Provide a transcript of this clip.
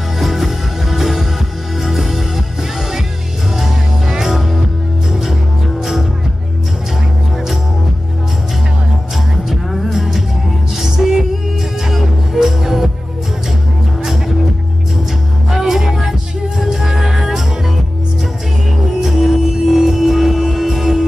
Darling, can't you see? Oh, what your love means to me.